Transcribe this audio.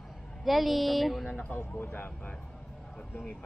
Jelly! Kami una nakaupo dapat. Pag lumipat.